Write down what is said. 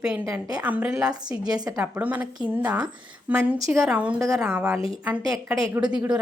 ఏంటంటే umbrella stitch చేసేటప్పుడు మన కింద మంచిగా రౌండ్గా రావాలి అంటే ఎక్కడ ఎగుడు దిగుడు.